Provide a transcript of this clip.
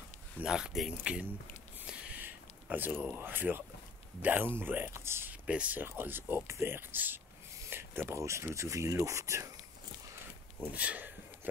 Nachdenken. Also für downwärts besser als abwärts. Da brauchst du zu viel Luft. Und